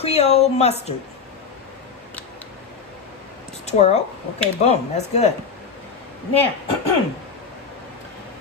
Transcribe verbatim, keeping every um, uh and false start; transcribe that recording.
Creole mustard. Twirl. Okay, boom. That's good. Now,